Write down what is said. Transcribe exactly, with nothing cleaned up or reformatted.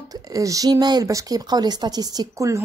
Gmail باش كيبقاو les statistiques كلهم.